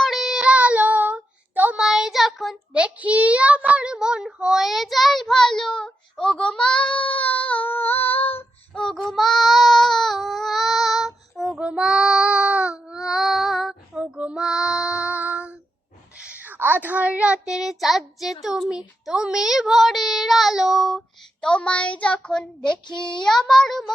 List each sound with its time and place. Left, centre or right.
0.0 s child singing: centre
1.8 s child singing: centre
2.7 s child singing: centre; by 8.8 s left
8.8 s child singing: centre
16.1 s a sound: centre
18.7 s child singing: centre
23.2 s a sound: centre